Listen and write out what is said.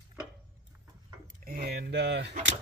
And